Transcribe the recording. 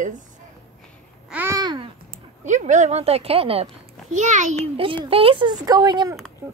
You really want that catnip? Yeah, you do. His face is going in.